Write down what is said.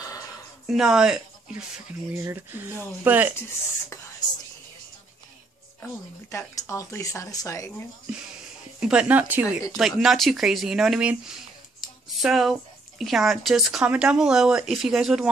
Not, you're freaking weird. No, but disgusting. Oh, that's oddly satisfying. But not too weird. Like, not too crazy, you know what I mean? So, yeah, just comment down below if you guys would want.